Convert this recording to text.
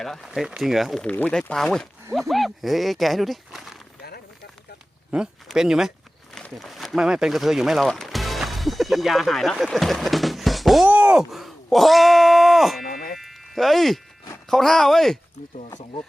เฮ้ยจริงเหรอโอ้โหได้ปลาเว้ย เฮ้ยแกะให้ดูดิ หึเป็นอยู่ไหม ไม่เป็นกระเทยอยู่ไหมเราอะ กินยาหายแล้ว โอ้ โห เฮ้ยเข้าท่าเว้ย มีตัว2 โล